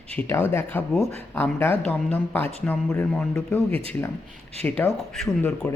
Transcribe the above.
সেটাও দেখাবো। আমরা দমদম 5 নম্বরের মণ্ডপেও গেছিলাম, সেটাও খুব সুন্দর করে।